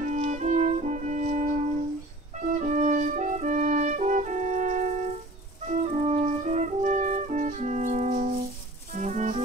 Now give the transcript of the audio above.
(no speech)